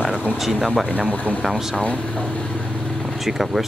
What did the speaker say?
Là 0987 51086. Truy cập website.